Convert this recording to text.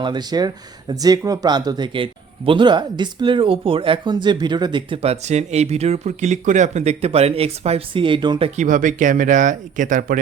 বাংলাদেশের যে কোনো প্রান্ত থেকে। বন্ধুরা, ডিসপ্লের ওপর এখন যে ভিডিওটা দেখতে পাচ্ছেন, এই ভিডিওর উপর ক্লিক করে আপনি দেখতে পারেন X5C এই ড্রোনটা কীভাবে ক্যামেরা, তারপরে।